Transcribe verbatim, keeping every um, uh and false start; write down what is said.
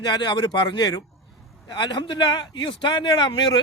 അവർ പറഞ്ഞു തരും. അൽഹംദുലില്ലാ, ഈ ഉസ്താദിനെയാണ് അമീർ.